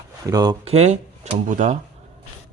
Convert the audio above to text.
이렇게 전부 다.